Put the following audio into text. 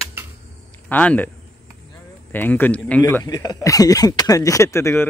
And ಎಂಕು ಎಂಕ್ಲ ಎಂಕ್ಲಂಜಿ ಕೆತ್ತದ.